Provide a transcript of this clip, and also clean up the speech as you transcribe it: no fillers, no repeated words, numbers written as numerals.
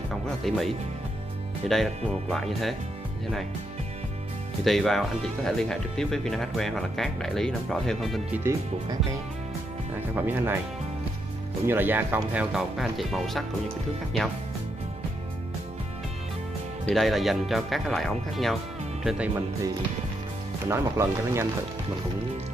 Công rất là tỉ mỉ. Thì đây là một loại như thế này. Thì tùy vào anh chị có thể liên hệ trực tiếp với VinaHardware hoặc là các đại lý nắm rõ thêm thông tin chi tiết của các cái sản phẩm như thế này, cũng như là gia công theo cầu các anh chị màu sắc cũng như kích thước khác nhau. Thì đây là dành cho các cái loại ống khác nhau. Trên tay mình thì mình nói một lần cho nó nhanh thôi, mình cũng.